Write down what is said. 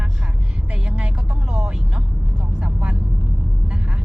ค่ะ แต่ยังไงก็ต้องรออีกเนาะ2-3 วัน นะคะ